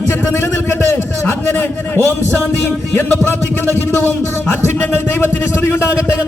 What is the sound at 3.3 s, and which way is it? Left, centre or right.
Music, left.